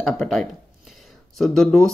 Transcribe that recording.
Appetite. So the dose